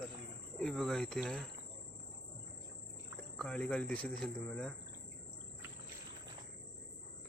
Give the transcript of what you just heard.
हे बघा, इथे आहे, काळी काळी दिसत असेल तुम्हाला.